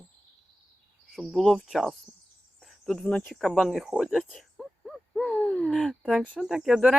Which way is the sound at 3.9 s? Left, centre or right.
Centre.